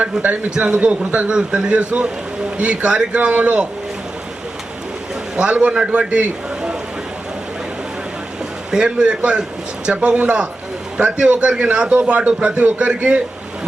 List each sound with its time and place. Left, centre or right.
0.0 s a man's voice: right
5.4 s a man's voice: right
8.7 s a man's voice: centre